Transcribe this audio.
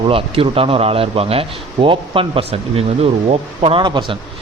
அவ்வளோ அக்யூரேட்டான ஒரு ஆளாக இருப்பாங்க. ஓப்பன் பர்சன், இவங்க வந்து ஒரு ஓப்பனான பர்சன்.